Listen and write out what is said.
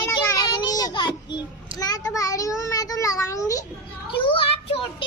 मैं नहीं लगाती। मैं तो बड़ी हूँ, मैं तो लगाऊंगी। क्यों आप छोटी?